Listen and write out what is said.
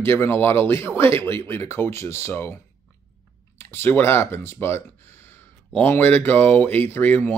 Giving a lot of leeway lately to coaches, so see what happens. But long way to go. 8-3-1.